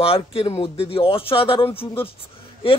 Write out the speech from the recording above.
ওয়ার্কের মধ্যে দিয়ে অসাধারণ সুন্দর। এর।